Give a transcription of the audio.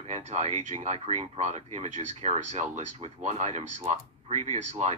Anti-aging eye cream product images carousel list with one item slide. Previous slide.